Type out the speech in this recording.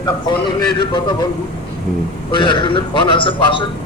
Phone নেই যে কথা বলবো। ওই একজনের ফোন আছে পাশে।